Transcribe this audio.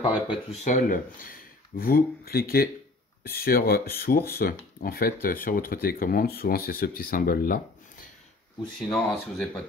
N'apparaît pas tout seul, vous cliquez sur source, en fait, sur votre télécommande. Souvent, c'est ce petit symbole là. Ou sinon, hein, si vous n'avez pas de